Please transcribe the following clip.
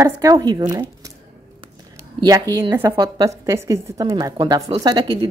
Parece que é horrível, né? E aqui nessa foto parece que tá esquisita também, mas quando a flor sai daqui de